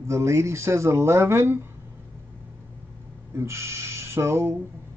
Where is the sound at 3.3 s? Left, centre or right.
Right.